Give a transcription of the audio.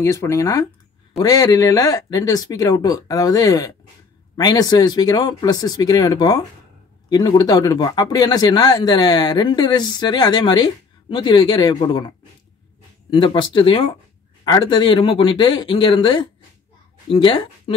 Use பண்ணிங்கன்னா ஒரே ரிலேயில் ரெண்டு ஸ்பீக்கர் அவுட்டு, அதாவது மைனஸ் ஸ்பீக்கரும் ப்ளஸ் ஸ்பீக்கரையும் எடுப்போம், இன்னும் கொடுத்து அவுட் எடுப்போம். அப்படி என்ன செய்யணும்னா இந்த ரெண்டு ரெசிஸ்டரையும் அதே மாதிரி 120K போட்டுக்கணும். இந்த ஃபஸ்ட்டு இதையும் அடுத்ததையும் ரிமூவ் பண்ணிவிட்டு இங்கேருந்து இங்கே.